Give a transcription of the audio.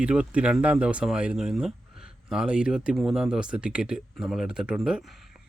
22-ാം ദിവസമായിരുന്നു ഇന്ന്. നാളെ 23-ാം ദിവസത്തെ ടിക്കറ്റ് നമ്മളെടുത്തിട്ടുണ്ട്.